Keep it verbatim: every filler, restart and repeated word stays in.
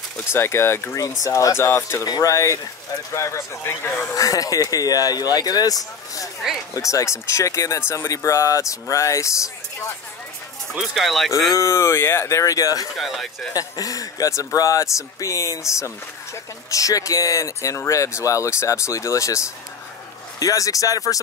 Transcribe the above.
Looks like uh, green salad's off to the right. I had a driver up to Bingo. Yeah, you liking this? Great. Looks like some chicken that somebody brought, some rice. Blue Sky likes it. Ooh, yeah, there we go. Blue Sky likes it. Got some brats, some beans, some chicken, chicken and ribs. Wow, looks absolutely delicious. You guys excited for some?